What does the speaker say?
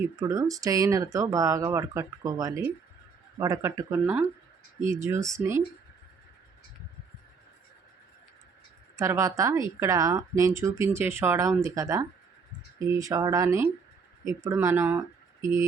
ఇప్పుడు స్ట్రెయినర్తో బాగా వడకట్టుకోవాలి. వడకట్టుకున్న ఈ జ్యూస్ని తర్వాత ఇక్కడ నేను చూపించే సోడా ఉంది కదా, ఈ సోడాని ఇప్పుడు మనం ఈ